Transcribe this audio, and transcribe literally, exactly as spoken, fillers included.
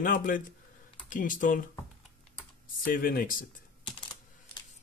Enabled, Kingston Save and Exit.